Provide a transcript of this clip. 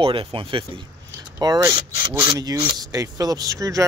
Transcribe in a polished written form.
Ford F-150. All right, we're going to use a Phillips screwdriver.